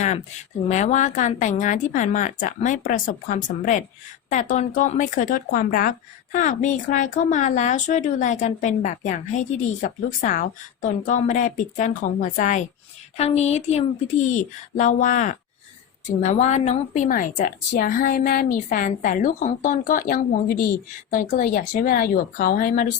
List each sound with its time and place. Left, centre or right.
0.7 s a woman's voice: left